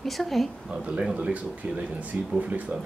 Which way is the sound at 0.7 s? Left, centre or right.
Right.